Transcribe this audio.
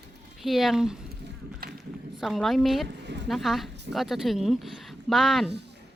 เพียง 200 เมตรนะคะ ก็จะถึงบ้าน